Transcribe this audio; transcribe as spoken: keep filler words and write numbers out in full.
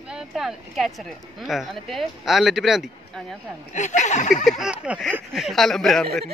Catcher. എന്നിട്ട് ആൻലെറ്റ് ഭ്രാന്തി. ആ, ഞാൻ ഭ്രാന്തി. അലം ഭ്രാന്തൻ.